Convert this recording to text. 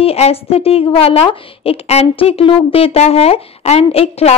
Aesthetic वाला एक antique look देता है एंड एक।